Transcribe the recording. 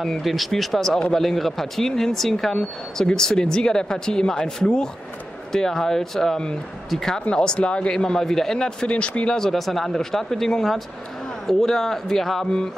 Den Spielspaß auch über längere Partien hinziehen kann. So gibt es für den Sieger der Partie immer einen Fluch, der halt die Kartenauslage immer mal wieder ändert für den Spieler, sodass er eine andere Startbedingung hat. Oder wir haben